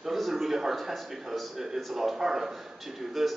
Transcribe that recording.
That is a really hard test because it's a lot harder to do this.